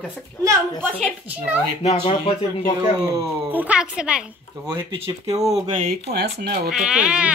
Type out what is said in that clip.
Essa aqui, ó. Não, não pode repetir, não. Não, agora pode ser com qualquer um. Com qual que você vai? Eu vou repetir porque eu ganhei com essa, né? A outra eu perdi.